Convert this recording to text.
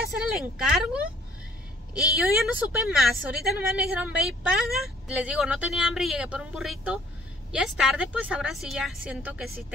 Hacer el encargo y yo ya no supe más. Ahorita nomás me dijeron ve y paga. Les digo, no tenía hambre y llegué por un burrito. Ya es tarde, pues ahora sí ya siento que sí.